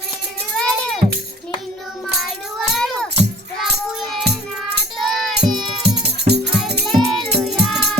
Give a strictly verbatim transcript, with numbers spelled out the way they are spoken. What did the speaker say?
విడువడు, నిన్ను మరువడు, ప్రభుయే నా తోడు. హల్లెలూయా.